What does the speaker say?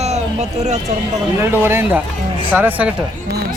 9.5, 10,000 ಮಟ್ಟ. 12.5ಯಿಂದ ಸಾರ ಸಗಟು.